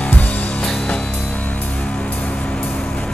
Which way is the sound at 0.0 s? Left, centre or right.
Left.